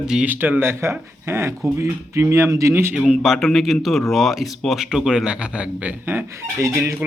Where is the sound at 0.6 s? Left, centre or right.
Right.